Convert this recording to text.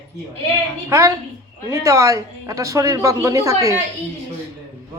হ্যাঁ, নিতে হয়, একটা শরীর বন্ধনী থাকে।